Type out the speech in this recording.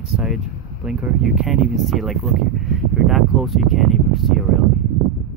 Side blinker, you can't even see it. Like, look here, you're that close, you can't even see it really.